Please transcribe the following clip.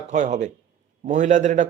ক্ষয় হবে। মহিলাদের এটা।